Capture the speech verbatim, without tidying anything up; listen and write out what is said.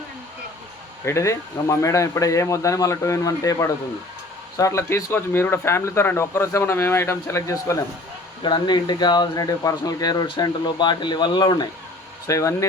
ఏంటిది? ఇంకా మా మేడం ఇప్పుడే ఏం వద్దని మళ్ళీ two in one tape అడుగుతుంది. సో అట్లా తీసుకోవచ్చు మీరు కూడా ఫ్యామిలీతో రండి. ఒక్కరు వస్తే మనం ఏం ఐటమ్ సెలెక్ట్ చేసుకోలేము. ఇక్కడ అన్ని ఇంటికి కావాల్సినవి పర్సనల్ కేర్, సెంట్లు, బాటిల్ ఇవల్ల ఉన్నాయి. సో ఇవన్నీ.